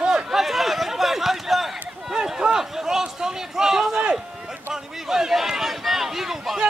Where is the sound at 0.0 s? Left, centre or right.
Centre.